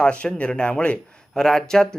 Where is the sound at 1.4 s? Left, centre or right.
Centre.